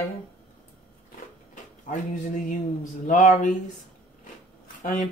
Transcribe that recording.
I usually use Lawry's onion.